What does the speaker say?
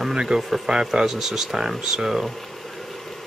I'm going to go for 5 thousandths this time, so.